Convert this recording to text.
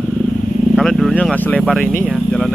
Karena dulunya nggak selebar ini ya jalan.